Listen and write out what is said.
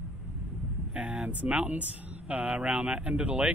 And some mountains around that end of the lake.